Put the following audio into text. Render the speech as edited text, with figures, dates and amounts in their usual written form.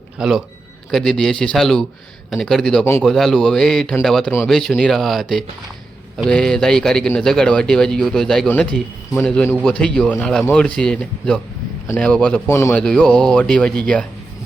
હાલો, કરી દીધી એસી ચાલુ અને કરી દીધો પંખો ચાલુ. હવે એ ઠંડા વાતાવરણમાં બેસ્યું નિરાતે. હવે જાય કારીગરને જગાડવા. 2:30 વાગી ગયો તો જાગ્યો નથી. મને જોઈને ઊભો થઈ ગયો અને આળા મળશે એને જો. અને હવે પાછો ફોનમાં જોયું, ઓહો, 2:30 વાગી ગયા.